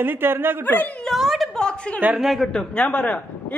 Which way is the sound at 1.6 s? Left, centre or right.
Centre.